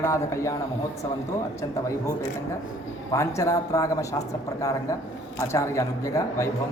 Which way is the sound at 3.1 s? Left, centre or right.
Centre.